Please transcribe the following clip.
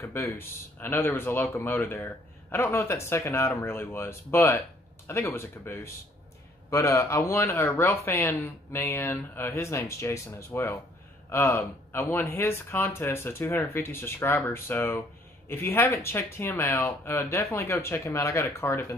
Caboose. I know there was a locomotive there. I don't know what that second item really was, but I think it was a caboose. But I won a Railfan man. His name's Jason as well. I won his contest of 250 subscribers, so if you haven't checked him out, definitely go check him out. I got a card up in